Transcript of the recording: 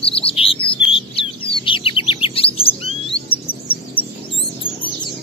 (no speech)